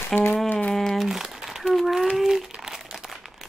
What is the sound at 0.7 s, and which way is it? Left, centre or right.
Crumpling, centre.